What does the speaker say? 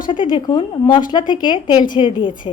সাথে দেখুন মশলা থেকে তেল ছেড়ে দিয়েছে।